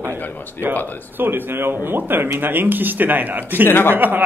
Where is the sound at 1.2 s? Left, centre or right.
Right.